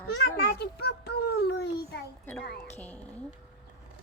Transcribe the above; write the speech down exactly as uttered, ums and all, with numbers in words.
엄마, 나도 뽀뽀 물이다 있어요. 이렇게.